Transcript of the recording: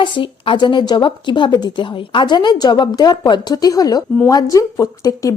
আসি আজানের জবাব কিভাবে দিতে হয়। আজানের জবাব দেওয়ার পদ্ধতি হলো, মুয়াজ্জিন প্রত্যেকটি